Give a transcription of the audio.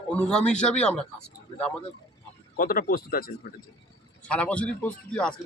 অনুগামী হিসাবেই আমরা কাজ করবো, এটা আমাদের। কতটা প্রস্তুত আছেন ভোটের জন্য? সারা বছরই প্রস্তুতি আজকে।